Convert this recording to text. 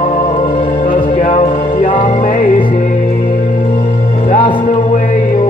'Cause girl, you're amazing, that's the way you.